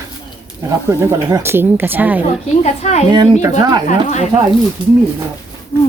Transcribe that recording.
นะครับเกิดยังก่อนเลยฮะ ขิงกระชาย ขิงกระชาย เนียนกระชายนะกระชายมีขิงมีนะครับ